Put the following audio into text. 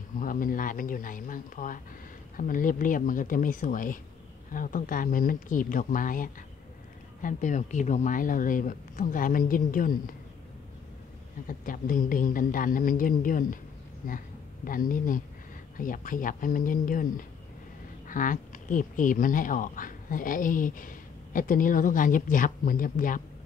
ว่ามันลายมันอยู่ไหนมั่งเพราะว่าถ้ามันเรียบๆมันก็จะไม่สวย เราต้องการเหมือนมันกลีบดอกไม้อะ ถ้ามันเป็นแบบกลีบดอกไม้เราเลยแบบต้องการมันย่นย่น แล้วก็จับดึงดึงดันดันให้มันย่นย่น นะดันนิดนึง ขยับขยับให้มันย่นย่น หากลีบกลีบมันให้ออกไอ้ตัวนี้เราต้องการยับยับเหมือนยับยับ